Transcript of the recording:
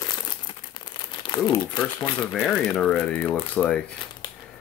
Ooh, first one's a variant already, looks like.